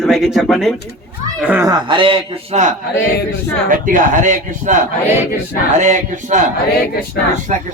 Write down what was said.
పైకి చెప్పండి. హరే కృష్ణ, హరే కృష్ణ, గట్టిగా హరే కృష్ణ, హరే కృష్ణ, హరే కృష్ణ, హరే కృష్ణ, కృష్ణ.